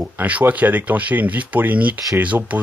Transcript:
Un choix qui a déclenché une vive polémique chez les opposants.